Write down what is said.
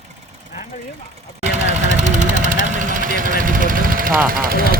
நாங்கள் அப்படியே கலட்டி ஈரமண்டா கலட்டி போட்டு. ஆ ஆ.